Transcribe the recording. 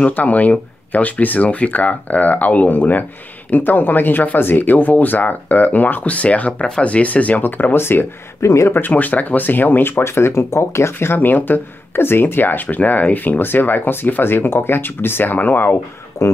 No tamanho que elas precisam ficar ao longo, né? Então, como é que a gente vai fazer? Eu vou usar um arco-serra para fazer esse exemplo aqui para você. Primeiro, para te mostrar que você realmente pode fazer com qualquer ferramenta, quer dizer, entre aspas, né? Enfim, você vai conseguir fazer com qualquer tipo de serra manual, com